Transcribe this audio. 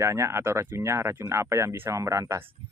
Atau racunnya, racun apa yang bisa memberantas.